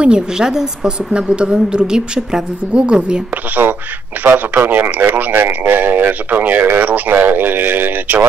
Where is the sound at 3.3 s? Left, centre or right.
Right.